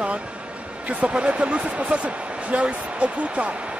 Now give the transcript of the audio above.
Christopher Nete loses possession. Here is Oguta.